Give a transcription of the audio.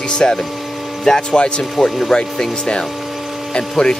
That's why it's important to write things down and put it